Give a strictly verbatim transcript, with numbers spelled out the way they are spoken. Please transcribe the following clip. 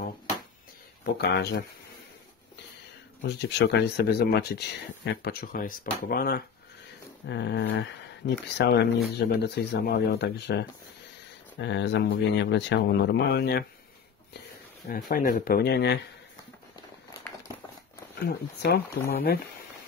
Pokażę. Możecie przy okazji sobie zobaczyć, jak paczucha jest spakowana. Nie pisałem nic, że będę coś zamawiał, także zamówienie wleciało normalnie. Fajne wypełnienie. No i co tu mamy?